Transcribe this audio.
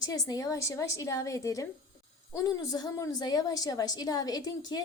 İçerisine yavaş yavaş ilave edelim. Ununuzu hamurunuza yavaş yavaş ilave edin ki